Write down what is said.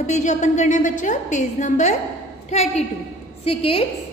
Page open करना है बच्चों, page number 32। See kids.